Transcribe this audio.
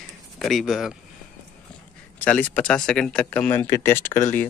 करीब 40-50 सेकंड तक का एम्पियर टेस्ट कर लिए।